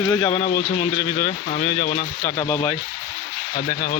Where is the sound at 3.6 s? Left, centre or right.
Left.